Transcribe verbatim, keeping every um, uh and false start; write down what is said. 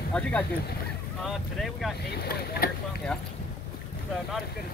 How'd you guys do? Uh, today we got eight point one or something. Yeah. So not as good as